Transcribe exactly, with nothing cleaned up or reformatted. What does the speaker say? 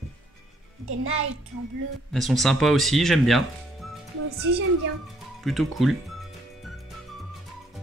Des Nike en bleu. Elles sont sympas aussi, j'aime bien. Moi aussi, j'aime bien. Plutôt cool.